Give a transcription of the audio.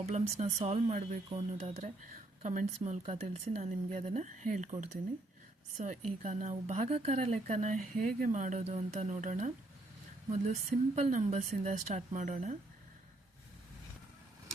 ಪ್ರಾಬ್ಲಮ್ಸ್ನ solve ಮಾಡಬೇಕು ಅನ್ನೋದಾದರೆ comments ಮೂಲಕ ತಿಳಿಸಿ, ನಾನು ನಿಮಗೆ ಅದನ್ನು ಹೇಳ್ಕೊಡ್ತೀನಿ. ಸೊ ಈಗ ನಾವು ಭಾಗಾಕಾರ ಲೆಕ್ಕನ ಹೇಗೆ ಮಾಡೋದು ಅಂತ ನೋಡೋಣ. ಮೊದಲು ಸಿಂಪಲ್ ನಂಬರ್ಸಿಂದ ಸ್ಟಾರ್ಟ್ ಮಾಡೋಣ.